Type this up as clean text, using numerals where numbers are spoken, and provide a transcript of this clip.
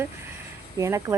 எனக்கு.